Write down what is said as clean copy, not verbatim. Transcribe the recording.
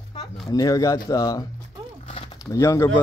And here I got my younger brother.